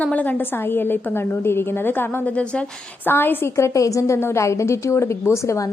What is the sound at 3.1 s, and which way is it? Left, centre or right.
Speech, left.